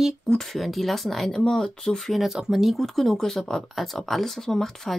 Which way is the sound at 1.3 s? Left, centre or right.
Centre.